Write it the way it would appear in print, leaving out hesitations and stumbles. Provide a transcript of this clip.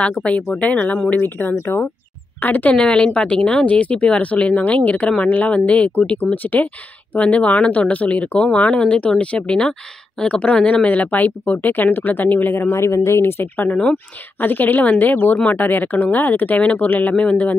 சாக்கு பையை போட்டு நல்லா மூடி விட்டுட்டு வந்துட்டோம். அடுத்து என்ன வேலைன்னு பார்த்தீங்கன்னா, ஜேசிபி வர சொல்லியிருந்தாங்க. இங்கே இருக்கிற மண்ணெல்லாம் வந்து கூட்டி குமிச்சிட்டு இப்போ வந்து வானம் தோண்ட சொல்லியிருக்கோம். வானம் வந்து தோண்டுச்சு அப்படின்னா அதுக்கப்புறம் வந்து நம்ம இதில் பைப்பு போட்டு கிணத்துக்குள்ளே தண்ணி விழுகிற மாதிரி வந்து இனி செட் பண்ணணும். அதுக்கிடையில் வந்து போர் மோட்டார் இறக்கணுங்க. அதுக்கு தேவையான பொருள் எல்லாமே வந்து.